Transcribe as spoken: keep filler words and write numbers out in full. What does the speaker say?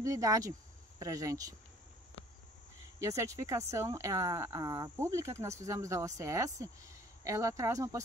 Possibilidade para a gente. E a certificação a, a pública que nós fizemos da O C S, ela traz uma